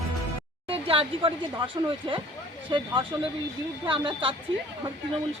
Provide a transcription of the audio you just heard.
যে আরজি করে যে ধর্ষণ হয়েছে, সেই ধর্ষণের বিরুদ্ধে আমরা চাচ্ছি, আমাদের তৃণমূল।